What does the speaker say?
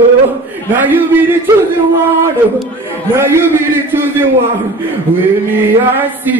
Now you be the chosen one. Oh. Now you be the chosen one. With me, I see.